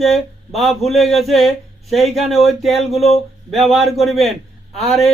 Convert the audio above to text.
বা ফুলে গেছে সেইখানে ওই তেলগুলো ব্যবহার করবেন। আর।